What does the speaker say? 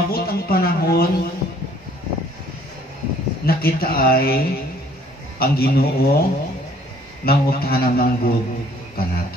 Abot ang panahon na kita ay ang Ginoo mangutana manggod kanato.